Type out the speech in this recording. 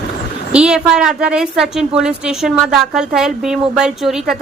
ઈ FIR આધારે Sachin police સ્ટેશનમાં દાખલ થયેલ બે મોબાઈલ ચોરી તથા